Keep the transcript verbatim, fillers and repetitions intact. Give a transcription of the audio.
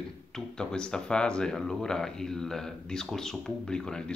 Tutta questa fase, allora, il discorso pubblico nel